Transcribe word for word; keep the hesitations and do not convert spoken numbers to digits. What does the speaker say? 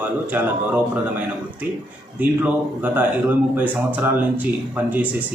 వాళ్ళు చాలా గౌరవప్రదమైన వృత్తి. దీంట్లో గత ఇరవై ముప్పై సంవత్సరాల నుంచి పనిచేసే.